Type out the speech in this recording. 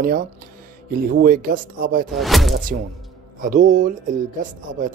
اللي هو Gastarbeiter Generation. هدول ال Gastarbeiter.